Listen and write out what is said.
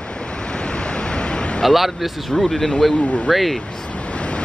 A lot of this is rooted in the way we were raised.